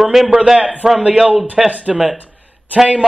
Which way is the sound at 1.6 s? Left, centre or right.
Right.